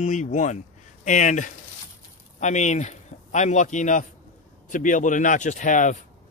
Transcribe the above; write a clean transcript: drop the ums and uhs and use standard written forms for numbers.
One. And I mean, I'm lucky enough to be able to not just have